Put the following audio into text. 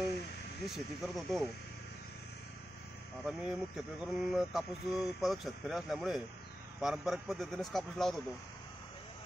जी शेती करत होतो, आता मी मुख्यत्वे करून कापूस उत्पादक शेतकरी असल्यामुळे पारंपरिक पद्धतीनेच कापूस लावत होतो.